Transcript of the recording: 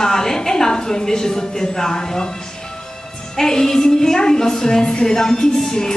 E l'altro invece sotterraneo. E i significati possono essere tantissimi.